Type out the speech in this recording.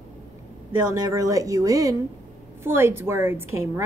They'll never let you in. Floyd's words came